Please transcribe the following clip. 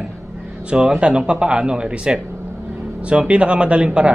So ang tanong, papaano i-reset? So ang pinakamadaling paraan